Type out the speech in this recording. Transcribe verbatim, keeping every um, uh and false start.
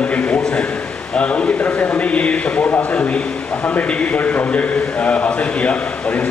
के पोर्ट्स हैं, उनकी तरफ से हमें ये सपोर्ट हासिल हुई। हमने D P world project हासिल किया और।